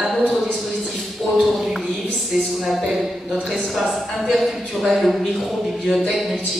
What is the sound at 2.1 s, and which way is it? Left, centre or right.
A woman's voice, centre.